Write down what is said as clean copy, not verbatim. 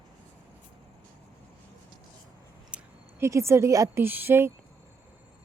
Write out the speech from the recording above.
ही खिचडी अतिशय.